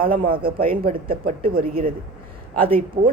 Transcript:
காலமாக பயன்படுத்தப்பட்டு வருகிறது. அதைப்போல.